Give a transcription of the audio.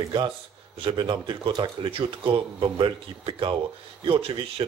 Gaz, żeby nam tylko tak leciutko bąbelki pykało. I oczywiście